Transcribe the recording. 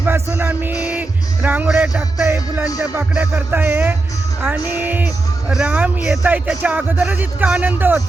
पासून आम्ही रांगोळ्या टाकताय, फुलांच्या पाकळ्या करताय आणि राम येत आहे त्याच्या अगोदरच इतका आनंद होतो.